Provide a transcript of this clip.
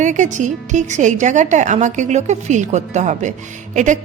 রেখেছি ঠিক সেই জায়গাটায় আমাকে এগুলোকে ফিল করতে হবে। এটা।